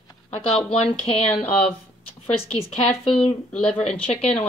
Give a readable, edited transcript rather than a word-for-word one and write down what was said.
I got one can of Friskies cat food, liver and chicken.